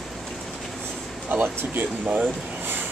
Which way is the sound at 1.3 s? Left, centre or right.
Right.